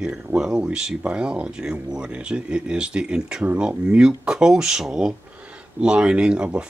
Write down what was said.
Here? Well, we see biology, and what is it? It is the internal mucosal lining of a